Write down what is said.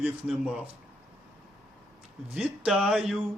Не мав. Вітаю!